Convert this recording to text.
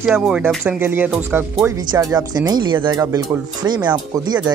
है वो एडप्शन के लिए, तो उसका कोई भी चार्ज आपसे नहीं लिया जाएगा, बिल्कुल फ्री में आपको दिया जाएगा।